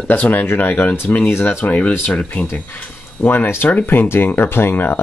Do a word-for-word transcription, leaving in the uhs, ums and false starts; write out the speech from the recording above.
That's when Andrew and I got into minis, and that's when I really started painting. When I started painting, or playing.